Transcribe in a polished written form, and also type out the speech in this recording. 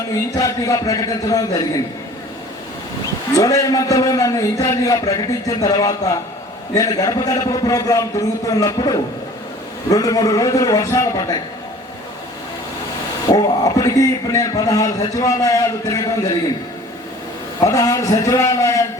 ఇన్ఛార్జిగా ప్రకటించడం జరిగింది. జూలై మంత్లో నన్ను ఇన్ఛార్జిగా ప్రకటించిన తర్వాత నేను గడప గడప ప్రోగ్రాం తిరుగుతున్నప్పుడు 2-3 రోజులు వర్షాలు పడ్డాయి. అప్పటికి ఇప్పుడు నేను 16 సచివాలయాలు తిరగడం జరిగింది. 16 సచివాలయాలు.